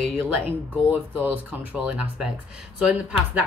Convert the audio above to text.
You're letting go of those controlling aspects. So in the past, that